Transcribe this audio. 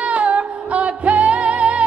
Again.